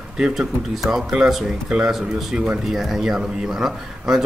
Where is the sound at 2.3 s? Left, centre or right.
Centre.